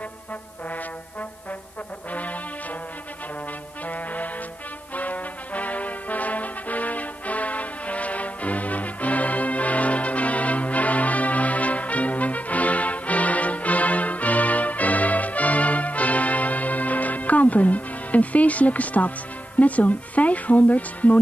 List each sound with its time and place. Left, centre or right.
3.8 s brass instrument: left
19.6 s speech: left